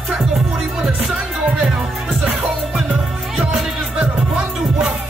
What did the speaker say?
Crack a 40 when the sun go down. It's a cold winter. Y'all niggas better bundle up.